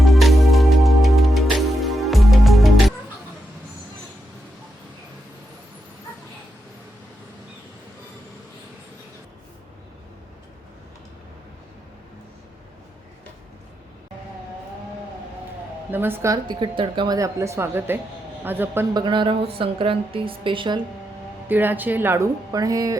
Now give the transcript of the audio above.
नमस्कार, तिखट तडकामध्ये आपलं स्वागत आहे. आज आपण बघणार आहोत संक्रांती स्पेशल तिळाचे लाडू. पण हे